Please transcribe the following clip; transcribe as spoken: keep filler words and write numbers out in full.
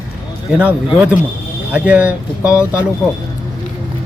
એના વિરોધમાં આજે કુંકાવાવ તાલુકો.